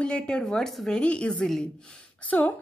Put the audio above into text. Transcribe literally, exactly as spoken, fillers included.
Words very easily. So